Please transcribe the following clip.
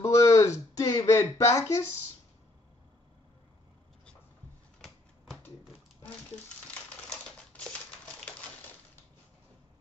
Blues, David Backes. David Backes.